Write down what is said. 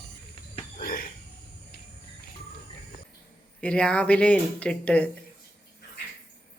രാവിലെ എണീറ്റിട്ട്.